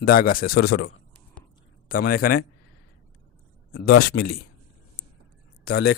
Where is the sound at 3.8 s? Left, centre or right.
Left.